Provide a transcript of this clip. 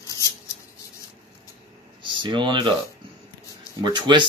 Sealing it up. And we're twisting.